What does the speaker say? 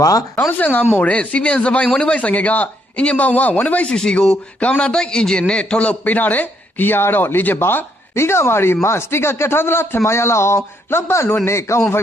ပါ။25 model CBN Zephyr 125ဆိုင်ကယ်ကအင်ဂျင်ပါဝါ 125 cc ကိုဂါဗနာတိုက်အင်ဂျင်နဲ့ထုတ်လုပ်ပေးထားတယ်။ဂီယာကတော့၄ချက်ပါ။ဘေးကဘာတွေမှာစတစ်ကာကပ်ထားသလားထင်မှရလောက်အောင်လှပလွန်းတဲ့ကာဗွန်။